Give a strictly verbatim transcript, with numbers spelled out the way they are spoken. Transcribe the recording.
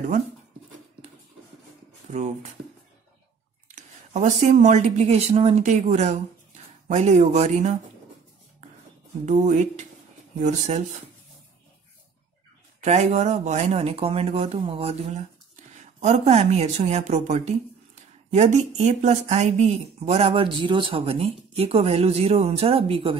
One proved. अब same multiplication पनि त्यही कुरा हो। मैले यो गरिनँ, do it yourself, try गर, भएन भने कमेन्ट गर्दु, म गरिदिउँला। अर्को हामी हेर्छौँ यहाँ प्रोपर्टी, यदि ए प्लस आइबी बराबर जिरो छ भने ए को भ्यालु जिरो हुन्छ र बी को।